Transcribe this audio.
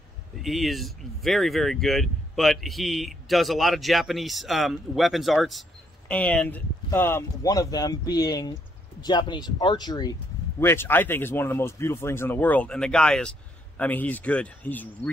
He is very, very good, but he does a lot of Japanese weapons arts, and one of them being Japanese archery, which I think is one of the most beautiful things in the world. And the guy is, I mean, he's good. He's